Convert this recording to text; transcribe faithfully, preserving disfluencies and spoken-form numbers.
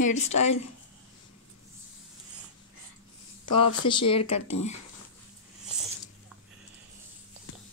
Hair style तो आपसे share करती हैं।